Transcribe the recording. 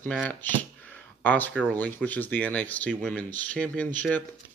Match. Asuka relinquishes the NXT Women's Championship.